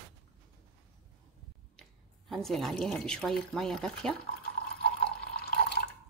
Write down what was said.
هنزل عليها بشوية مية دافية.